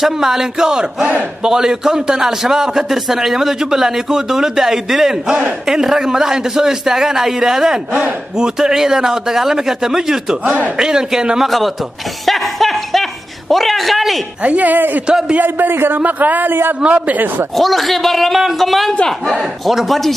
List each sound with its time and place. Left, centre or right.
0.0 s a man's voice: centre
10.4 s speech: right
10.8 s a man's voice: centre
11.4 s a man's voice: centre
12.3 s chuckle: centre
14.4 s speech: right
15.0 s a man's voice: centre
15.4 s a man's voice: right
16.0 s speech: right
16.8 s speech: right
17.6 s a man's voice: centre